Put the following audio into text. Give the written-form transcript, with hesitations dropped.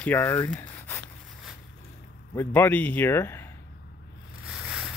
Yard with Buddy here.